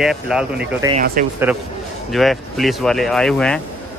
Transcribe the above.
है। फिलहाल तो निकलते हैं यहाँ से, उस तरफ जो है पुलिस वाले आए हुए हैं।